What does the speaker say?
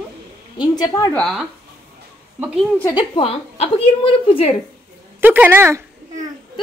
ಇಂಚ ಪಾಡುವ ಬೊಕ ಇಂಚ ದೆಪ್ಪ ಅಪ್ಪ ಇರ್ಮೂರು ಪೂಜೆರು ತುಕನಾ.